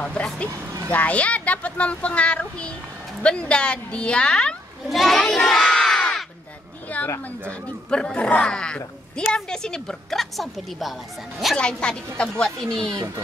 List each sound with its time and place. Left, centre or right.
0.0 s speech: centre
4.8 s crowd: centre
6.9 s a sound: left
7.9 s speech: centre
11.5 s speech: centre